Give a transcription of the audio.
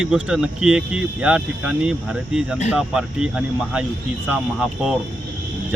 एक गोष्ट नक्की आहे की या ठिकाणी भारतीय जनता पार्टी आणि महायुतीचा महापौर.